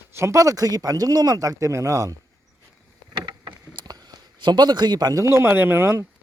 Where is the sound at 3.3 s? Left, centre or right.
Right.